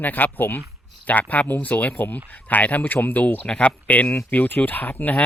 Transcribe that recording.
นะครับผมจากภาพมุมสูงให้ผมถ่ายท่านผู้ชมดูนะครับ เป็นวิวทิวทัศน์นะฮะ